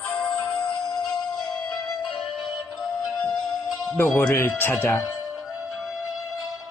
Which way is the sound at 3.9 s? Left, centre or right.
Left.